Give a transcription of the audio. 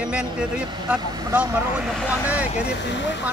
គេមិនគេរៀបឥដ្ឋម្ដង100 1000ទេគេរៀបទី1បាន។